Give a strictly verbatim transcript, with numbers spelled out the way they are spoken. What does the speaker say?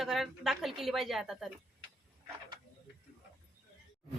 तक्रार दाखल केली पाहिजे आता तरी.